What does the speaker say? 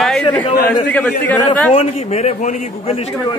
हस्ती का बस्ती कर रहा था। मेरे फोन की गूगल हिस्ट्री।